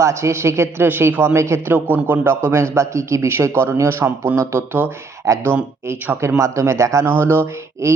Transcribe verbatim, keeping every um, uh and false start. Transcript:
আছে, সেক্ষেত্রে সেই ফর্মের ক্ষেত্রেও কোন কোন ডকুমেন্টস বা কী কী বিষয় করণীয় সম্পূর্ণ তথ্য একদম এই ছকের মাধ্যমে দেখানো হলো। এই।